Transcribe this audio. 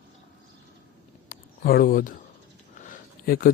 Halvad. 1.